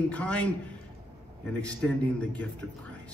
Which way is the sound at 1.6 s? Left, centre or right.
Centre.